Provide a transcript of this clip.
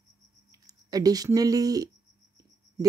Additionally,